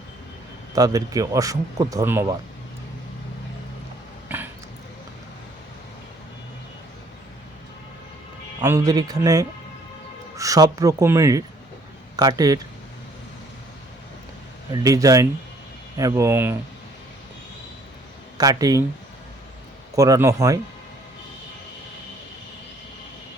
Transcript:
তাদেরকে অসংখ্য ধন্যবাদ। আমাদের এখানে সব রকমের কাঠের ডিজাইন এবং কাটিং করানো হয়।